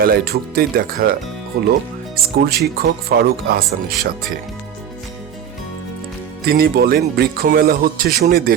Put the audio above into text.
মেলায় ঢুকতেই দেখা হলো স্কুল শিক্ষক ফারুক আহসানের সাথে। তিনি বলেন, বৃক্ষমেলা হচ্ছে শুনে।